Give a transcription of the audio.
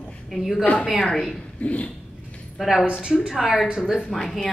and you got married. But I was too tired to lift my hand.